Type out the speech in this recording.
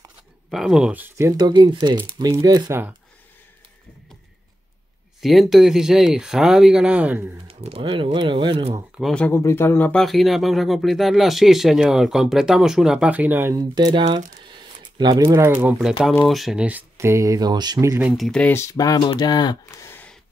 Vamos, 115, Mingueza. 116, Javi Galán. Bueno, bueno, bueno. Vamos a completar una página, vamos a completarla. Sí, señor. Completamos una página entera. La primera que completamos en este 2023. Vamos ya.